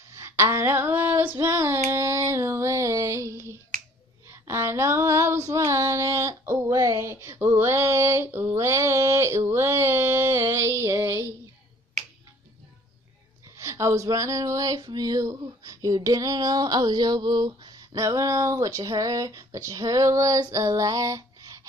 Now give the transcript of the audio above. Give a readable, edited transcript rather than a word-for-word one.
I know I was running away. I know I was running away, away, away, away. I was running away from you. You didn't know I was your boo. Never know what you heard, but you heard was a lie.